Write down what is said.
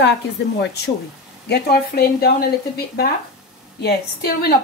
Stalk is the more chewy. Get our flame down a little bit back. Yeah, still we not.